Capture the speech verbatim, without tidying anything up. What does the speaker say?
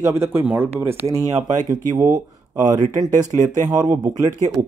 अभी तक कोई मॉडल पेपर इसलिए नहीं आ पाया क्योंकि वो रिटन टेस्ट लेते हैं और वो बुकलेट के।